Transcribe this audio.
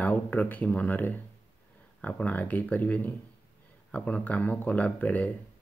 Doubt ରଖି ମନରେ ଆପଣ ଆଗେଇ ପାରିବେନି। ଆପଣ କାମ କଲାବେଳେ।